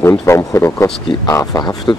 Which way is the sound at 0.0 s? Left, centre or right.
Left.